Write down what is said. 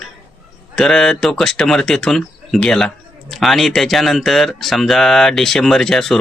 तर तो कस्टमर तिथून गेला आणि त्याच्यानंतर समजा डिसेंबरच्या.